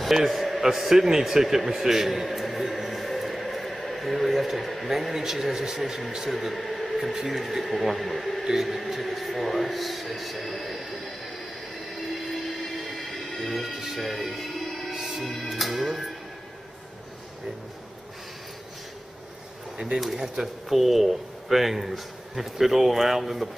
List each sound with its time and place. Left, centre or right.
0.0 s a man's voice: centre
2.2 s a sound: centre
6.0 s a man's voice: centre
6.3 s speech: centre
12.8 s music: centre
15.5 s speech: centre
20.6 s speech: centre